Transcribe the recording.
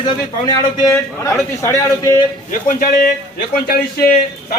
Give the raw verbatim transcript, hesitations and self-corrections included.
सदतीस, पावणे अडतीस, अडतीस, साडे अडतीस, एकोणचाळीस, एकोणचाळीसशे.